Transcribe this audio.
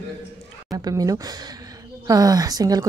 यहाँ पे मीनू सेंगेल को।